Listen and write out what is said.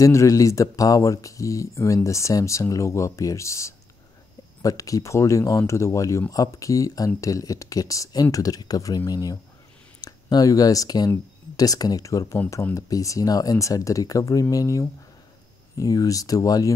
Then release the power key when the Samsung logo appears, but keep holding on to the volume up key until it gets into the recovery menu. Now you guys can disconnect your phone from the PC. Now inside the recovery menu, use the volume.